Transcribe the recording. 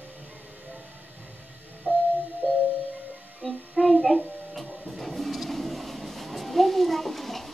1階です。上に参ります。